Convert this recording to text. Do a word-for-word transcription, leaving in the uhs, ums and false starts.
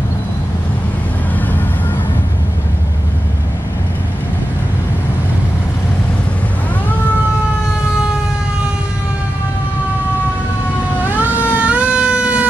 (no speech)